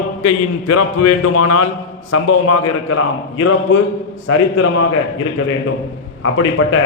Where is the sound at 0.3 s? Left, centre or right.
Left.